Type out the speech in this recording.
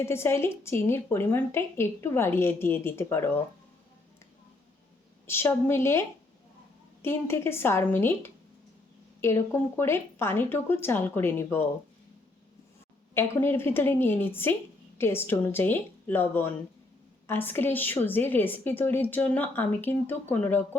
খেতে চাইলে চিনির পরিমাণটা একটু বাড়িয়ে দিয়ে দিতে পারো। সব মিলিয়ে 3 থেকে 4 মিনিট এরকম করে পানিটুকু জাল করে নিব। এখন এর ভিতরে নিয়ে নিচ্ছি টেস্ট অনুযায়ী লবণ। আজকের এই সুজির রেসিপি তৈরির জন্য আমি কিন্তু কোনো রকম